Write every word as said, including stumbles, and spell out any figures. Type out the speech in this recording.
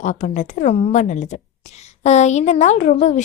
அப்படின்றது ரொம்ப நல்லது. இந்த நாள் ரொம்ப.